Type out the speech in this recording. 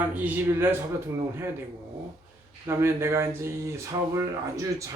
20일 내에 사업자 등록을 해야 되고, 그 다음에 내가 이제 이 사업을 아주 잘.